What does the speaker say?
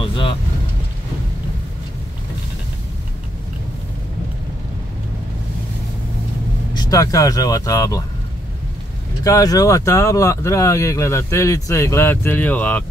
Za... Šta kaže ova tabla? Kaže ova tabla, drage gledateljice i gledatelji, ovako.